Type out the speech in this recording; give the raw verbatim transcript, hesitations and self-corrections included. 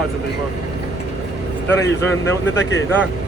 Бо старий вже не, не такий, да?